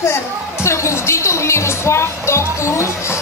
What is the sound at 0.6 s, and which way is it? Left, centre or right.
Music, left.